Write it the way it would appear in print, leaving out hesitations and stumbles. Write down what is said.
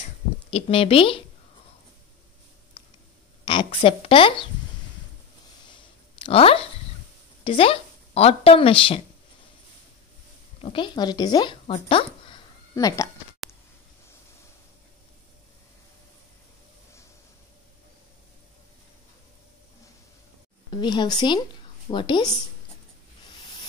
It may be acceptor or it is a automation. Okay, or it is a automata. We have seen what is